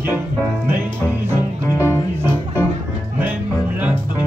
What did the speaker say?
Vieille maison grise, même la.